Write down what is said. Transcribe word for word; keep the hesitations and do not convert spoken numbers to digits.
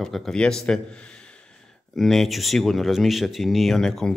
Kakav jeste. Neću sigurno razmišljati ni o nekom.